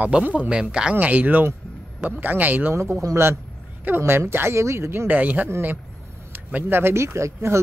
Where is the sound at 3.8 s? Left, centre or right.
Right.